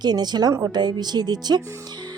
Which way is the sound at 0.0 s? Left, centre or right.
Right.